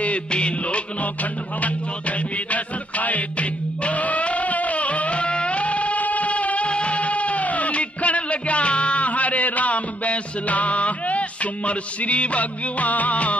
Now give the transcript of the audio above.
तीन लोक नौ खंड भवन चौथे भी दहशत खाए थे। ओ लिखण लगा हरे राम बैंसला सुमर श्री भगवान।